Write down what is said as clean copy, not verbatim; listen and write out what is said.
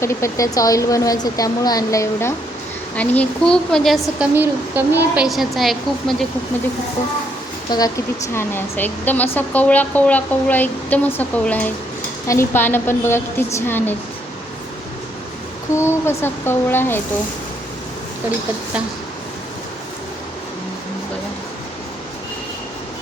कढीपत्त्याचं oil बनवायचं, त्यामुळं आणला एवढा. आणि हे खूप म्हणजे असं कमी कमी पैशाचं आहे. खूप म्हणजे खूप म्हणजे खूप. बघा किती छान आहे असं एकदम असा कवळा कवळा कवळा, एकदम असा कवळा आहे. आणि पानं पण बघा किती छान आहेत. खूप असा कवळा आहे तो कढीपत्ता बघा.